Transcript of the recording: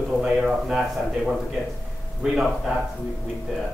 Layer of NATs, and they want to get rid of that with the